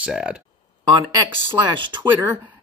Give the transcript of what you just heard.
Sad. On X/Twitter,